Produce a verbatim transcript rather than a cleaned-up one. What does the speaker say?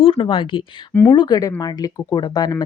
ಸಂಪೂರ್ಣವಾಗಿ ಮುಳುಗಡೆ ಮಾಡಲಿಕ್ಕೂ ಕೂಡ ಭಾನುಮತಿ.